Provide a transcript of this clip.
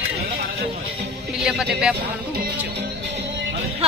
ମିଳିଲା ପରେ ଏବେ ଆପଣମାନଙ୍କୁ ଗୁପଚୁପ୍।